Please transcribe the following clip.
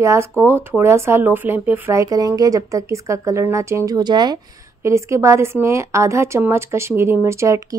प्याज को थोड़ा सा लो फ्लेम पे फ्राई करेंगे जब तक कि इसका कलर ना चेंज हो जाए। फिर इसके बाद इसमें आधा चम्मच कश्मीरी मिर्च ऐड की।